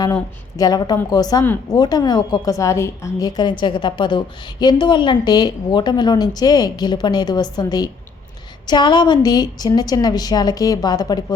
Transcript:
గెలవటం కోసం ఓటమిని ఒక్కొక్కసారి అంగీకరించక తప్పదు. ఎందువల్లంటే ఓటమిలో నుంచే గెలుపు అనేది వస్తుంది. చాలామంది చిన్న చిన్న విషయాలకే బాధపడిపో.